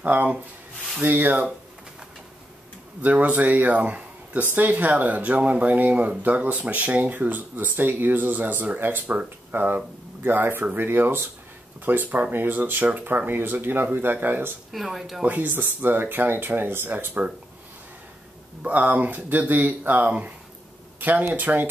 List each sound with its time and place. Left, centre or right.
0.0 s speech: right
3.0 s speech: right
14.7 s speech: centre
15.2 s speech: right
18.6 s speech: right